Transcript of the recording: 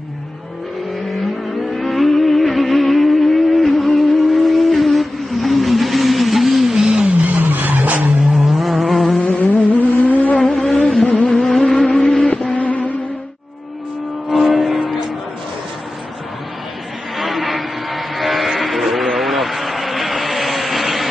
Uno, uno, uno.